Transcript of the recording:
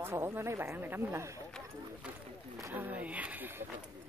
Khổ với mấy bạn này lắm là.